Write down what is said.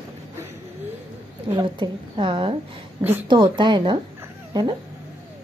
रोते, हाँ, दुख तो होता है ना, है ना?